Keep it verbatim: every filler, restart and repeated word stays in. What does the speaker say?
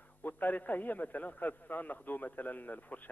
والطريقة هي مثلا خاصة ناخذوا مثلا الفرشة.